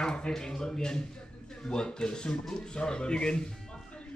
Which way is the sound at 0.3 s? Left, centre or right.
Centre.